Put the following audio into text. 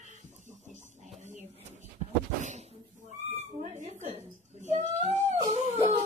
What is it?